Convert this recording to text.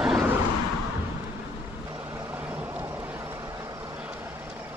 (no speech)